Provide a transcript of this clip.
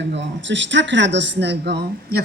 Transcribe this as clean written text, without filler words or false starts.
Coś tak radosnego, jak